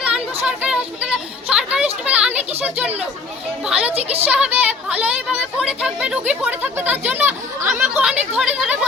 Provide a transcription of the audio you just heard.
আনবো সরকারি হসপিটালে। সরকারি হসপিটালে আনে কিসের জন্য? ভালো চিকিৎসা হবে, ভালো এইভাবে পড়ে থাকবে, রুগী পড়ে থাকবে, তার জন্য আমাকে অনেক ধরে ধরে।